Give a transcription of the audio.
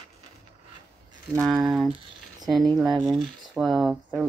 9, 10, 11, 12, 13.